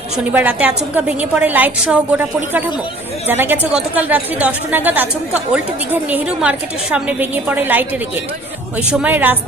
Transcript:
শনিবার রাতে আচমকা ভেঙে পড়ে লাইট সহ গোটা পরিকাঠামো। জানা গেছে, গতকাল রাত্রি 10টা নাগাদ আচমকা ওল্ড দীঘার নেহেরু মার্কেটের সামনে ভেঙে পড়ে লাইটের গেট। ওই সময় রাস্তা।